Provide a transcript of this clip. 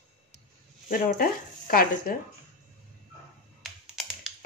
ഇതിലോട്ട് കടുക്.